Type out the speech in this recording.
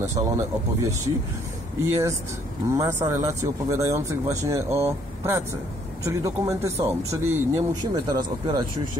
Szalone opowieści. I jest masa relacji opowiadających właśnie o pracy. Czyli dokumenty są, czyli nie musimy teraz opierać się.